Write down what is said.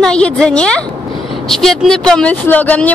Na jedzenie? Świetny pomysł, Logan. Nie.